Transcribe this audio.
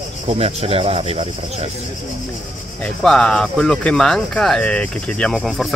Come accelerare i vari processi? E qua quello che manca e che chiediamo con forza.